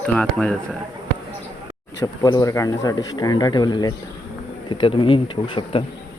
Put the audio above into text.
इथून आतमध्ये जायचं आहे. चप्पल वर काढण्यासाठी स्टँडा ठेवलेले आहेत, तिथे तुम्ही ठेवू शकता.